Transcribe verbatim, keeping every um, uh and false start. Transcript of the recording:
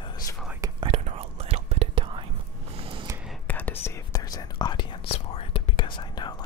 For like, I don't know, a little bit of time. Kind of see if there's an audience for it, because I know.